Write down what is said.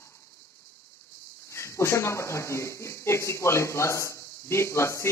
Question number 38. If x equal a plus b plus c.